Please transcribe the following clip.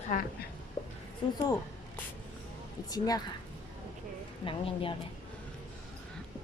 ค่ะ สู้ๆ อีกชิ้นเดียวค่ะ หนังอย่างเดียวเลย